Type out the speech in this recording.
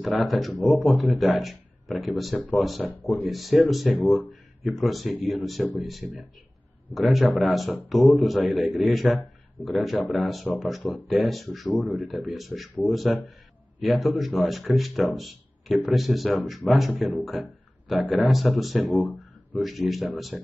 Trata de uma oportunidade para que você possa conhecer o Senhor e prosseguir no seu conhecimento. Um grande abraço a todos aí da igreja, um grande abraço ao pastor Décio Júnior e também à sua esposa, e a todos nós cristãos que precisamos mais do que nunca da graça do Senhor nos dias da nossa